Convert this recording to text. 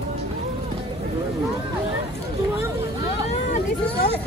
This is